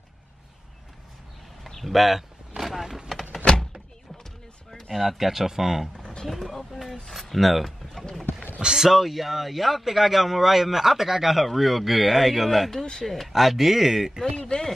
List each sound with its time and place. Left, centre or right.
1.7 s speech: centre
2.6 s vehicle: centre
4.2 s a sound: centre
6.2 s speech: centre
8.0 s clip-clop: centre
8.5 s speech: centre
14.2 s speech: left